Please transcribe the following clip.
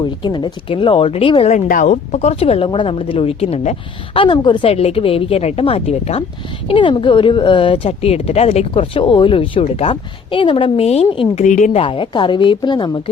ഒഴിക്കുന്നുണ്ട്. ചിക്കനിൽ ഓൾറെഡി വെള്ളം ഉണ്ടാവും, അപ്പോൾ കുറച്ച് വെള്ളം കൂടെ നമ്മളിതിൽ ഒഴിക്കുന്നുണ്ട്. അത് നമുക്കൊരു സൈഡിലേക്ക് വേവിക്കാനായിട്ട് മാറ്റി വെക്കാം. ഇനി നമുക്ക് ഒരു ചട്ടി എടുത്തിട്ട് അതിലേക്ക് കുറച്ച് ഓയിൽ ഒഴിച്ചു കൊടുക്കാം. ഇനി നമ്മുടെ മെയിൻ ഇൻഗ്രീഡിയന്റ് ആയ കറിവേപ്പില നമുക്ക്